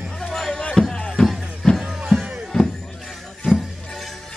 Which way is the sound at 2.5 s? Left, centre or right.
Centre.